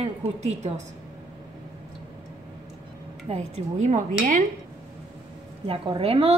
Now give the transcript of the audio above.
Justitos. La distribuimos bien. La corremos.